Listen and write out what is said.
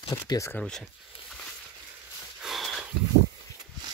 Капец, короче.